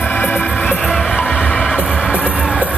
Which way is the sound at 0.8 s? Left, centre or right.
Centre.